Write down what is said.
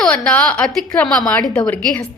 ಅನ್ನ ಅತಿಕ್ರಮ ಮಾಡಿದವರಿಗೆ.